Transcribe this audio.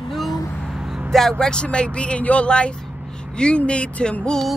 New direction may be in your life, you need to move.